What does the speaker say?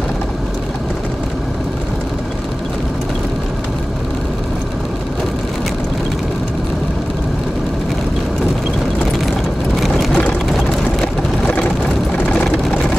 (no speech)